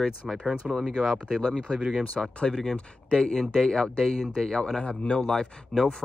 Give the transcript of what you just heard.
My parents wouldn't let me go out, but they let me play video games, so I'd play video games day in, day out, day in, day out, and I have no life, no friends.